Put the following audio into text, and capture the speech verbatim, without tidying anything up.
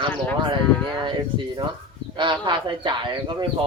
หมออะไรอย่างเงี้ย FC เนาะอ่าค่าใช้จ่ายก็ไม่พอ